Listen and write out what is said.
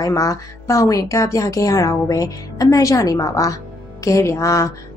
မှာပါဝင်ကပြခဲ့ရတာကိုပဲအမှတ်ရနေမှာပါ။ကဲဗျာ။